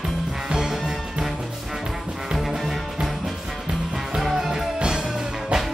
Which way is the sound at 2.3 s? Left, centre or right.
Centre.